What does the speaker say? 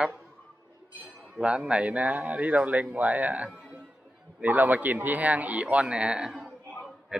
ร้านไหนนะที่เราเล็งไว้อะ นี่เรามากินที่ห้างอีออนนะฮะ